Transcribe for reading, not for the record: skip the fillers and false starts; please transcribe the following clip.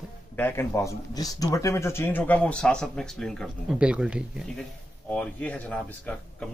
Back and बाजू, जिस दुपट्टे में जो चेंज होगा वो साथ साथ में एक्सप्लेन कर दूंगा। बिल्कुल ठीक है। ठीक है जी। और ये है जनाब इसका।